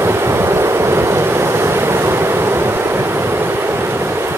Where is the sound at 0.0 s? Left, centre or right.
Right.